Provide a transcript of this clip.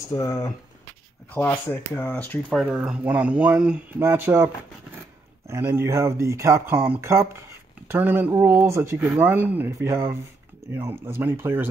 A classic Street Fighter one-on-one matchup. And then you have the Capcom Cup tournament rules that you could run if you have, you know, as many players.